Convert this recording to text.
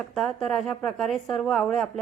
तर अशा प्रकारे सर्व आवळे आपल्या.